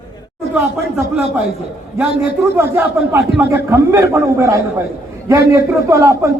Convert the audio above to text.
नेतृत्व आपण जपलं पाहिजे. या नेतृत्वाच्या आपण पाठीमागे खंबीरपणे उभे राहिलं पाहिजे. या नेतृत्वाला आपण.